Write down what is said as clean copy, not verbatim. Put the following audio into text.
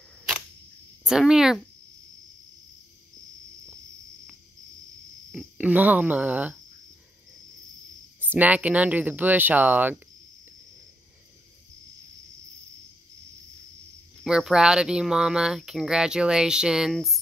Come here. Mama. Smacking under the bushhog. We're proud of you, Mama. Congratulations.